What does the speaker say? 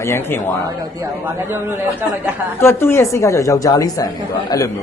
အရမ်းခင်သွားတာ။ တော့တရားဘာများပြောလို့လဲကြောက်လိုက်တာ။ သူကသူ့ရဲ့စိတ်ကကြောင့်ယောက်ျားလေးဆန်တယ်သူကအဲ့လိုမျိုး။